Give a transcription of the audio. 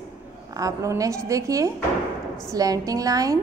आप लोग नेक्स्ट देखिए स्लैंटिंग लाइन।